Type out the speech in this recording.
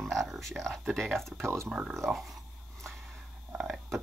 Matters. Yeah, the day after pill is murder, though. All right, but